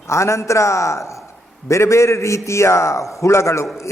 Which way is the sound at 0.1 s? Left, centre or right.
Left.